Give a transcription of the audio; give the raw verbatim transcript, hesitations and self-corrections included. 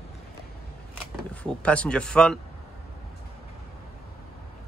Beautiful passenger front.